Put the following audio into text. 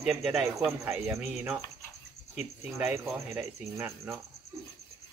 ເຈັບຢ່າໄດ້ ຄວາມໄຂ້ຢ່າມີເນາະ ຄິດສິ່ງໃດຂໍໃຫ້ໄດ້ສິ່ງນັ້ນເນາະ.